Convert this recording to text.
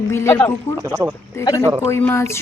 বিলের পুকুর। তো এখানে কই মাছ,